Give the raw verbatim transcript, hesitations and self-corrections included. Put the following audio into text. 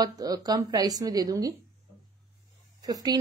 बहुत कम प्राइस में दे दूंगी, फिफ्टीन।